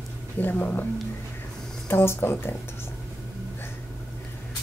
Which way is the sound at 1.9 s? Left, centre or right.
Left.